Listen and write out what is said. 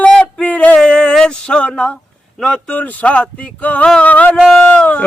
ফিরে এসো না, নতুন সাথী করো।